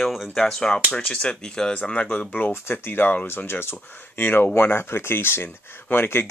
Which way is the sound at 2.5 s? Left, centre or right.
Left.